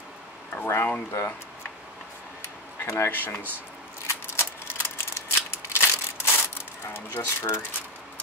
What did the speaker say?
around the connections, just for